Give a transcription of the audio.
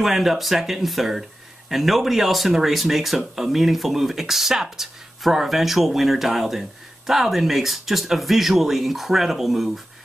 End up second and third, and nobody else in the race makes a meaningful move except for our eventual winner, Dialed In. Dialed In makes just a visually incredible move.